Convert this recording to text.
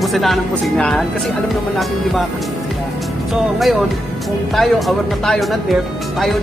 Businahan ng businahan kasi alam naman natin di makakarinig sila. So ngayon, kung tayo aware na tayo na deaf, tayo.